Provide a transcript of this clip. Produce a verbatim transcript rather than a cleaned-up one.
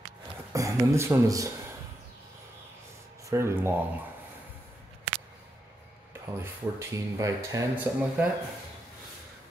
And then this room is fairly long, probably fourteen by ten, something like that.